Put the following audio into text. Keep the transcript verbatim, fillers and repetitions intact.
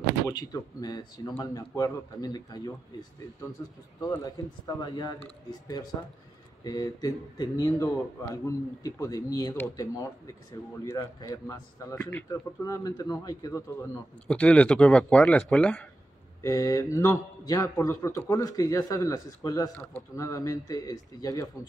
Un bochito, me, si no mal me acuerdo, también le cayó. Este, entonces, pues toda la gente estaba ya dispersa, eh, ten, teniendo algún tipo de miedo o temor de que se volviera a caer más instalaciones, pero afortunadamente no, ahí quedó todo en orden. ¿Ustedes les tocó evacuar la escuela? Eh, no, ya por los protocolos que ya saben las escuelas, afortunadamente este, ya había funcionado.